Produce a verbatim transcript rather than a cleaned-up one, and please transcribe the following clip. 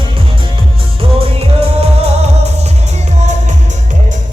소리 없이 나를.